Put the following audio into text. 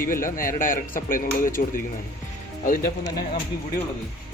അല്ല, നേരെ direct supply എന്നുള്ളത് വെച്ച് കൊടുത്തിരിക്കുന്നതാണ്. അതിന്റെ ഒപ്പം തന്നെ നമുക്ക് ഇവിടെ ഉള്ളത്.